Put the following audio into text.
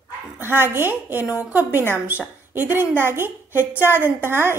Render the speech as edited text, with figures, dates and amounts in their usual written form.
ಹಾಗೆ ಏನು ಕೊಬ್ಬಿನಾಂಶ, ಇದರಿಂದಾಗಿ ಹೆಚ್ಚಾದಂತಹ.